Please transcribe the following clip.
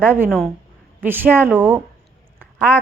విను. విషయాలు. ఆ.